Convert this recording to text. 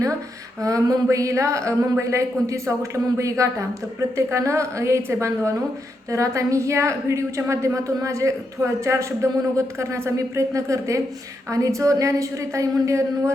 मुंबईला 29 ऑगस्टला मुंबई गाठा. तर प्रत्येकानं यायचं आहे बांधवांनो. तर आता मी ह्या व्हिडिओच्या माध्यमातून माझे चार शब्द मनोगत करण्याचा मी प्रयत्न करते. आणि जो ज्ञानेश्वरी ताई मुंडेंवर.